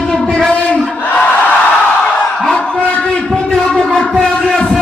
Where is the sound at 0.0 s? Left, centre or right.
Left.